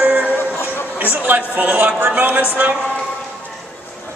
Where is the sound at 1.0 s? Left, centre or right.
Right.